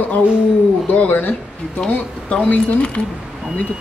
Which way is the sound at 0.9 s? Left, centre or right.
Left.